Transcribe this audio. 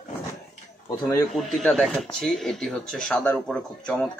প্রথমে যে কুর্তিটা দেখাচ্ছি এটি হচ্ছে সাদার উপরে খুব চমৎকার।